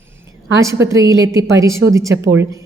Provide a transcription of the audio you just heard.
ആശുപത്രിയിലെത്തി പരിശോധിച്ചപ്പോൾ.